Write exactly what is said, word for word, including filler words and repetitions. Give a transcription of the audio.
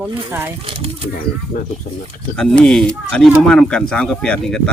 บ่มีขาย มาทุกสำนัก อันนี้ อันนี้ประมาณนำกันสามกับแปดนี่ก็ตัด